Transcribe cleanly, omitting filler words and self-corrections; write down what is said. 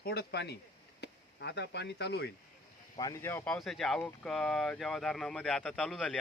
थोडंच पाणी, आता पाणी चालू होईल. पाणी जेव्हा पावसाची आवक जेव्हा धरणामध्ये आता चालू झाली.